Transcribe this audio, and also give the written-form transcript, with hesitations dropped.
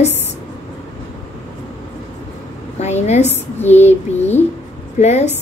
Minus AB plus.